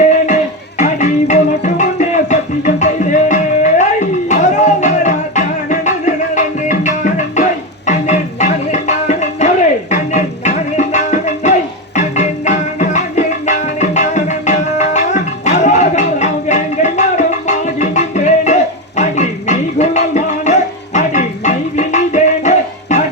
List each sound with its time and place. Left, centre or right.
0.8 s music: left